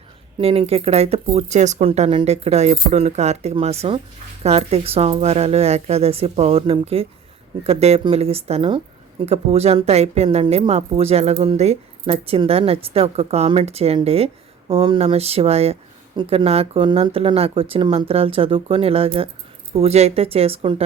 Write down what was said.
నేను ఇంక ఇక్కడైతే పూజ చేసుకుంటానండి. ఇక్కడ ఎప్పుడు కార్తీక మాసం, కార్తీక సోమవారాలు, ఏకాదశి, పౌర్ణమికి ఇంకా దీపం వెలిగిస్తాను. ఇంకా పూజ అంతా అయిపోయిందండి. మా పూజ ఎలాగుంది, నచ్చిందా? నచ్చితే ఒక కామెంట్ చేయండి. ఓం నమ శివాయ. ఇంకా నాకు ఉన్నంతలో నాకు వచ్చిన మంత్రాలు చదువుకొని ఇలాగ పూజ అయితే చేసుకుంటాను.